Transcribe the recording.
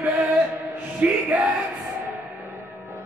She gets.